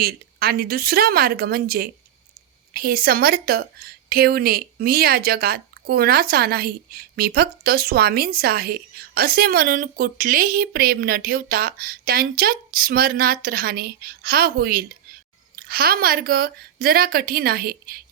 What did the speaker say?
आणि दुसरा मार्ग म्हणजे हे समर्थ ठेवणे, मी या जगात कोणाचा नाही, मी फक्त स्वामींचा आहे असे म्हणून कुठलेही प्रेम न ठेवता त्यांच्याच स्मरणात राहणे हा होईल. हा मार्ग जरा कठीण आहे.